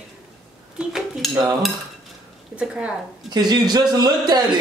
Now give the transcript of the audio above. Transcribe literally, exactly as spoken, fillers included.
No. It's a crab. Cause you just looked at it.